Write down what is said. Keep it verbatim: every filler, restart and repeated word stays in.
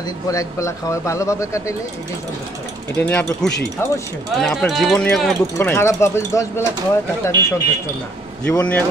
দিন পর এক বেলা খাওয়ায় ভালোভাবে কাটাইলে এটাই সন্তুষ্ট। এটা নিয়ে আপনি খুশি? অবশ্যই। মানে আপনার জীবন নিয়ে কোনো দুঃখ নাই? খারাপভাবে দশ বেলা খাওয়ায় তাতে আমি সন্তুষ্ট না। জীবন নিয়ে।